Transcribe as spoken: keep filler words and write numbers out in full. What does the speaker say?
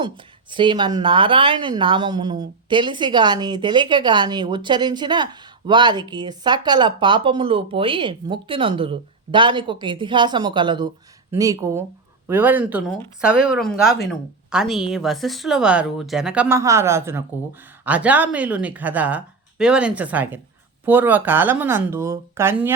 శ్రీమన్నారాయణ నామమును తెలిసి గాని తెలియక గాని ఉచ్చరించిన వారికి సకల పాపములు పోయి ముక్తి నందురు. దానికి ఒక ఇతిహాసము కలదు, నీకు వివరింతును, సవివరంగా విను అని వశిష్ఠుల వారు జనక మహారాజునకు అజామీలుని కథ వివరించసాగారు. పూర్వకాలమునందు కన్యా.